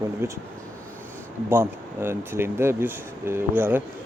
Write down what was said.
Böyle bir ban niteliğinde bir uyarı.